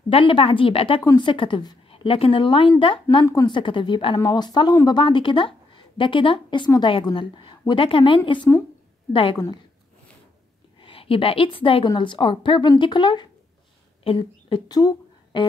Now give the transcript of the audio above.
ده اللي بعديه، يبقى ده consecutive، لكن ال line ده non consecutive. يبقى لما اوصلهم ببعض كده، ده كده اسمه diagonal وده كمان اسمه diagonal. يبقى its diagonals are perpendicular، ال two.